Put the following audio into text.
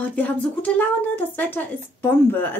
Und wir haben so gute Laune, das Wetter ist Bombe.